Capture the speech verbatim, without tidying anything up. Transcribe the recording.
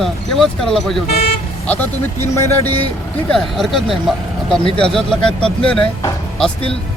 तेव्हाच करायला पाहिजे होतं. आता तुम्ही तीन महिन्यासाठी, ठीक आहे, हरकत नाही. मग आता मी त्याच्यातला काय तज्ज्ञ नाही, असतील.